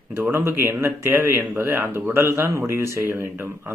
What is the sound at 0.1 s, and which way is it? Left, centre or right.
Speech, right.